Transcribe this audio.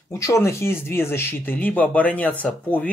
У черных есть две защиты. Либо обороняться по